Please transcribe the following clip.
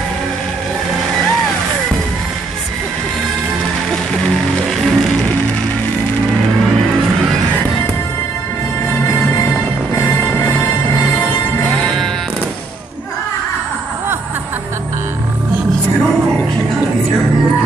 You know, folks, you gotta be careful what you